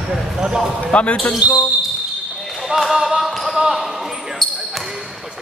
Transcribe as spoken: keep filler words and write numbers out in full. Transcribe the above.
八秒進攻。